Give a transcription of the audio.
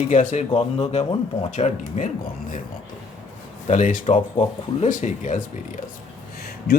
গ্যাসের গন্ধ কেমন? পচা ডিমের গন্ধের মতো। তাহলে এই স্টপকক খুললে সেই গ্যাস বেরিয়ে আসবে।